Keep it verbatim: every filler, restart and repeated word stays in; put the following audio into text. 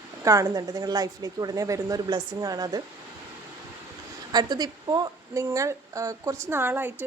കാണുന്നുണ്ട്. നിങ്ങളുടെ ലൈഫിലേക്ക് ഉടനെ വരുന്ന ഒരു ബ്ലെസ്സിങ് ആണത്. അടുത്തത്, ഇപ്പോൾ നിങ്ങൾ കുറച്ച് നാളായിട്ട്.